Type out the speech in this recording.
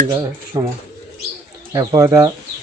সময়। এরপর।